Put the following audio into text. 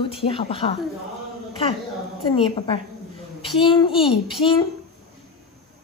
读题好不好？看这里，宝贝儿，拼一拼。